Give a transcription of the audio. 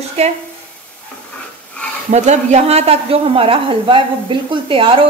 है, मतलब यहाँ तक जो हमारा हलवा है वो बिल्कुल तैयार हो।